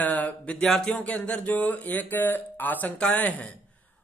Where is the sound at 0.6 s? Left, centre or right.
Centre.